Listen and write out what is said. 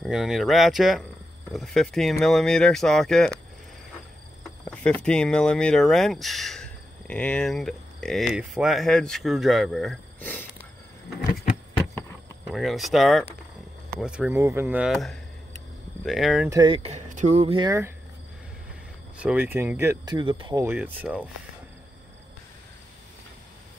We're gonna need a ratchet with a 15 millimeter socket, a 15 millimeter wrench, and a flathead screwdriver. We're gonna start with removing the air intake tube here so we can get to the pulley itself.